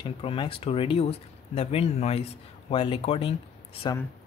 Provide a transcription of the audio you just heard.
Pro Max to reduce the wind noise while recording some